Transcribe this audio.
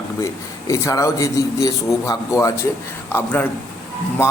থাকবে। এছাড়াও যে দিক দিয়ে সৌভাগ্য আছে, আপনার মা।